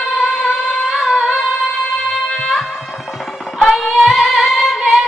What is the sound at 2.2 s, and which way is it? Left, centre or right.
Music, centre.